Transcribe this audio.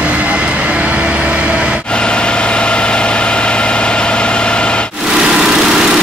(no speech)